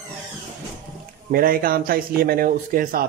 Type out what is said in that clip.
मेरा एक काम था, इसलिए मैंने उसके हिसाब।